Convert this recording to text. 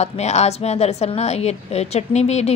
में आज मैं दरअसल ना ये चटनी भी।